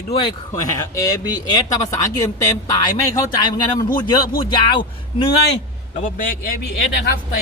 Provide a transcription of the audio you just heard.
ด้วยแหม ABS ถ้าภาษาอังกฤษเต็มๆตายไม่เข้าใจเหมือนกันนะมันพูดเยอะพูดยาวเหนื่อยระบบเบรก ABS นะครับ